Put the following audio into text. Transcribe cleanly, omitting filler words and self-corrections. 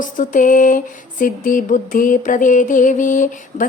ನಮೋಸ್ತುತೆ. ಸಿದ್ಧಿ ಬುದ್ಧಿ ಪ್ರದೇ ದೇವಿ.